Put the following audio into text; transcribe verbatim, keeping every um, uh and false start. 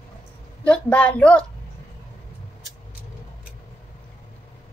Lot balot.